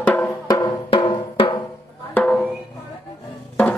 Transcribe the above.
(no speech)